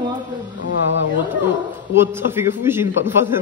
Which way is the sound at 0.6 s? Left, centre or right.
Left.